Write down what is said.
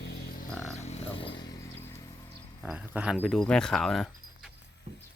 แล้วผม ก็หันไปดูแม่ขาวนะ